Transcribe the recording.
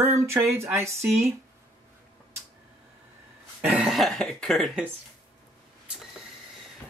Trades I see. Curtis.